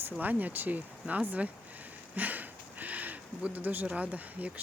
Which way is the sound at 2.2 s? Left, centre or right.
Right.